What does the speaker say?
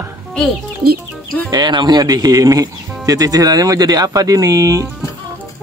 Namanya Dini. Cita-citanya mau jadi apa, Dini?